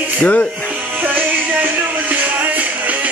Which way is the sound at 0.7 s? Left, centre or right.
Right.